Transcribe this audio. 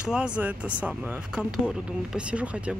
Плаза это самое, в контору, думаю, посижу хотя бы.